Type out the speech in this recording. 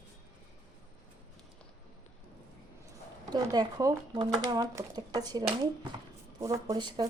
তো দেখো বন্ধুরা, আমার প্রত্যেকটা চিরুনি পুরো পরিষ্কার।